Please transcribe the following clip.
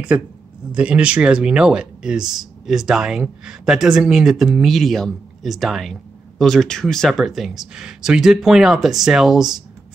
That the industry as we know it is dying. That doesn't mean that the medium is dying. Those are two separate things. So he did point out that sales